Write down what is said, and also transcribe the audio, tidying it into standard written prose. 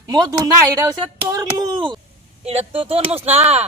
মধু না, এটা হচ্ছে তরমুজ। এটা তো তরমুজ না।